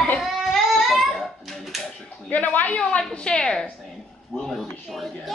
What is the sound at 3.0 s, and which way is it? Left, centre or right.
Speech, centre.